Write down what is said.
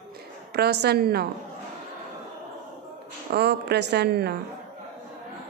પ્રસન્ન, અપ્રસન્ન.